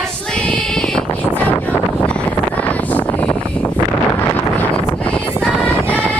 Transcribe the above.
Знайшли, кінця в ньому не знайшли. А кінець ми знайдемо.